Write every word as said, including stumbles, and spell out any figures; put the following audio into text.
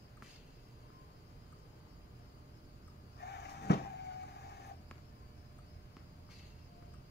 (no speech)